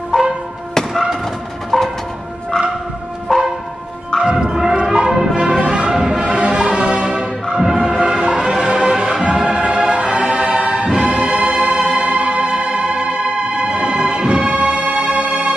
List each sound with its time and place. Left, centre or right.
0.1 s music: left
3.3 s church bell: centre
4.2 s music: right
7.5 s music: centre; by 15.5 s right